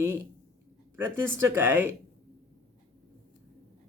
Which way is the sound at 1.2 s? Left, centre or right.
Centre.